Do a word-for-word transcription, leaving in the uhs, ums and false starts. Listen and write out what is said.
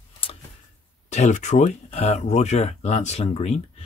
Tale of Troy, uh, Roger Lancelyn Green.